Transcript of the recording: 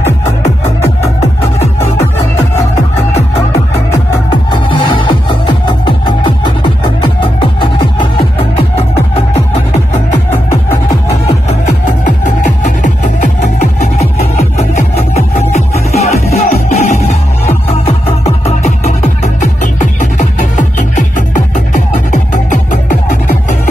(no speech)